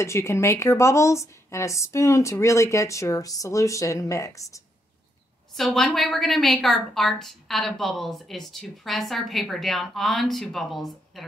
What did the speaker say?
That you can make your bubbles and a spoon to really get your solution mixed. So one way we're going to make our art out of bubbles is to press our paper down onto bubbles that are